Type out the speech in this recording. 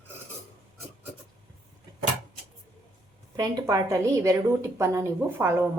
Front ಪಾರ್ಟಲ್ಲಿ ಇವೆರಡೂ ಟಿಪ್ಪನ್ನು ನೀವು follow.